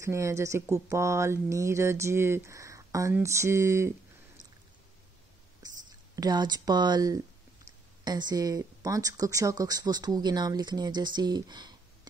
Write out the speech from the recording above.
लिखने हैं, जैसे गोपाल, नीरज, अंश, राजपाल। ऐसे 5 कक्षा कक्ष वस्तुओं के नाम लिखने हैं, जैसे।